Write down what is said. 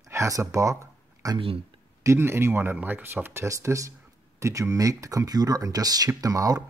has a bug? I mean, didn't anyone at Microsoft test this? Did you make the computer and just ship them out?